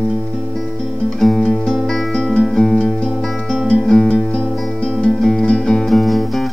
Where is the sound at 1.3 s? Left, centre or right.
Centre.